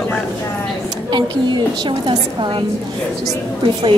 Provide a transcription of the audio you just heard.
And can you share with us just briefly